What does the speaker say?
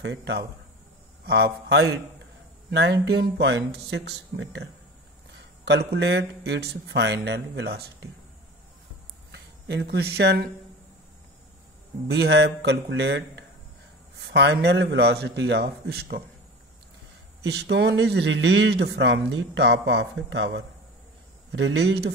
A tower of height 19.6 meter. Calculate its final velocity. In question we have calculate final velocity of stone. Stone is released from the top of a tower. Released.